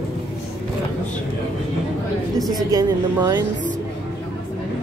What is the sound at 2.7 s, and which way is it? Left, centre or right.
Speech, centre.